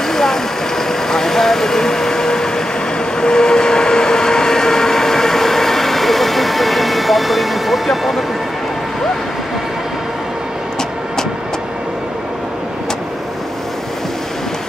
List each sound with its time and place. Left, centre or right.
0.1 s vehicle: centre
3.2 s train: left; by 8.2 s centre